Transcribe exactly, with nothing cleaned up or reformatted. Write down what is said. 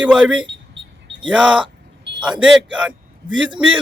व्हावी. या अनेक वीज मिल.